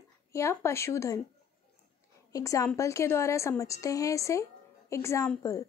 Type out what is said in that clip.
या पशुधन। एग्जाम्पल के द्वारा समझते हैं इसे। एग्जाम्पल।